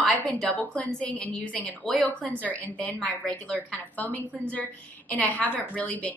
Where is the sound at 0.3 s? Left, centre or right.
Centre.